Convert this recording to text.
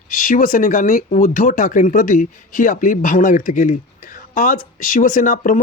शिवसैनिकांनी उद्धव ठाकरेंप्रती ही आपली भावना व्यक्त केली. आज शिवसेना प्रमुख.